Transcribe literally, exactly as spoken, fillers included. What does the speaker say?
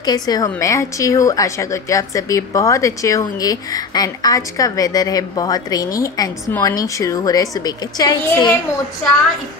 कैसे हो? मैं अच्छी हूँ, आशा करती हूँ आप सभी बहुत अच्छे होंगे। एंड आज का वेदर है बहुत रेनी एंड मॉर्निंग शुरू हो रहा है सुबह के चाय से। ये है मोचा।